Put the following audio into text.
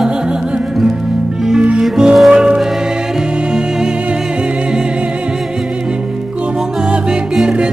Y volveré como un ave que